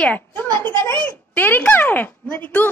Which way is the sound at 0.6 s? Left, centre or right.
Right.